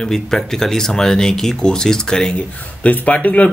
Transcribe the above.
Practically समझने की कोशिश करेंगे। तो इस पार्टिकुलर।